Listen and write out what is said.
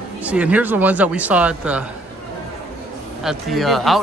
See, and here's the ones that we saw at the